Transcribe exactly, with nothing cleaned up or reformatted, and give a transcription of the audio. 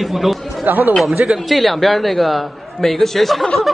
然后呢，我们这个这两边那个每个学校。